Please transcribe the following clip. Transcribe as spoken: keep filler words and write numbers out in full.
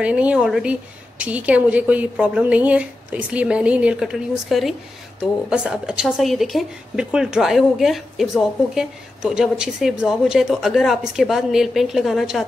नहीं है, ऑलरेडी ठीक है, मुझे कोई प्रॉब्लम नहीं है, तो इसलिए मैं नहीं nail cutter use कर रही। तो बस अब अच्छा सा ये देखें बिल्कुल ड्राई हो गया, एब्जॉर्ब हो गया। तो जब अच्छे से एब्जॉर्ब हो जाए तो अगर आप इसके बाद नेल पेंट लगाना चाहते।